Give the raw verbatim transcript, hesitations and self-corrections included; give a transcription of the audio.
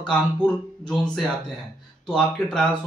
Kanpur zone से आते हैं तो आपके ट्रायल्स।